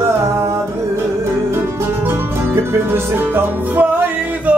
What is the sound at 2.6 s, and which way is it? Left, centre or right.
Music, right.